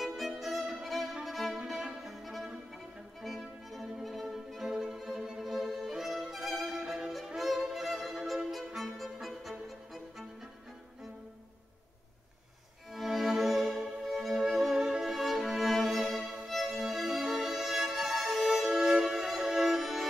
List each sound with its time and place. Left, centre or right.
0.0 s violin: centre
1.7 s music: centre
4.0 s violin: centre
6.8 s violin: centre
7.1 s violin: centre
12.9 s music: centre
14.8 s music: centre
15.0 s music: centre